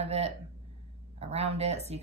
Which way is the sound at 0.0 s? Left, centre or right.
Centre.